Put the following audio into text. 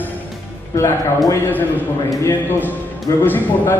Placahuellas en los corregimientos. Luego es importante.